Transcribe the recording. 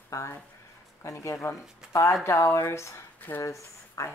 I'm going to give them $5 because I